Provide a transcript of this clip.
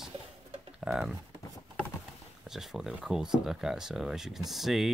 I just thought they were cool to look at. So as you can see,